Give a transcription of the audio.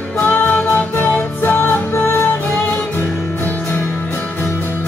While our beds are burning.